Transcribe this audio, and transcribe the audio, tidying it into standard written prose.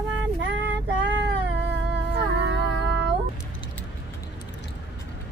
Mana tahu.